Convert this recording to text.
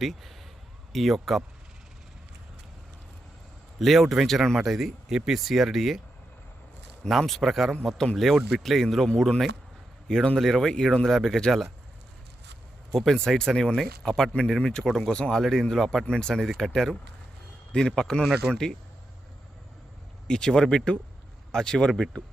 ఈ యొక్క layout venture అనమాట. ఇది ఏపీసీఆర్డిఏ నామ్స్ ప్రకారం మొత్తం లేఅవుట్ బిట్లే ఇందులో 3 ఉన్నాయి. 720, 750 గజాల ఓపెన్ సైట్స్ అనేవి ఉన్నాయి. అపార్ట్మెంట్ నిర్మించుకోవడం కోసం ఆల్రెడీ ఇందులో అపార్ట్మెంట్స్ అనేది కట్టారు. దీని పక్కన ఉన్నటువంటి ఈ చివరి బిట్టు, ఆ చివరి బిట్టు.